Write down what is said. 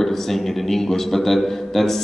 Of saying it in English, but that's.